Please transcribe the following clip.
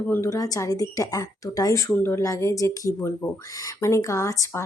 বন্ধুরা, চারিদিকটা এতটাই সুন্দর লাগে যে কি বলবো, মানে গাছপালা।